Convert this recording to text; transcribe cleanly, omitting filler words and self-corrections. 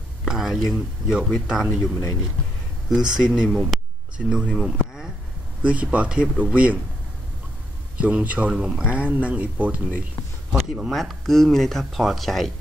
ដែលយើងយកវាតាមនិយមន័យនេះគឺ sin នៃមុំ sinus នៃមុំ A គឺជាផលធៀបរវាងជ្រុងឈរនៃមុំ A និង hypotenuse។ ផលធៀបមួយម៉ាត់គឺមានន័យថាផលចែក។